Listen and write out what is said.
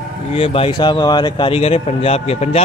ये भाई साहब हमारे कारीगर हैं पंजाब के। पंजाब।